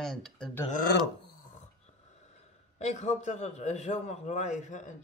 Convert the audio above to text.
Droog. Ik hoop dat het zo mag blijven.